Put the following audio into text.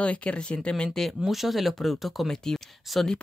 Es que recientemente muchos de los productos comestibles son disponibles.